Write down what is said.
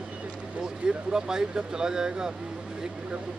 तो ये पूरा पाइप जब चला जाएगा, अभी 1 मीटर तो।